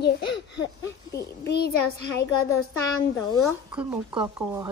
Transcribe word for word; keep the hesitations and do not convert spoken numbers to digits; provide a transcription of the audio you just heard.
跟住 B B 就喺嗰度生到咯。佢冇腳噶喎。